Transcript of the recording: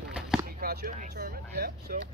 He caught you in the tournament, yeah. So.